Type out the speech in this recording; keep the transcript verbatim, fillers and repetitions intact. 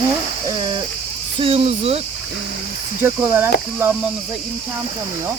Bu e, suyumuzu e, sıcak olarak kullanmamıza imkan tanıyor.